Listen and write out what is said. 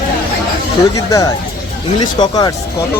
সুরজিৎ দা, English caucus কত?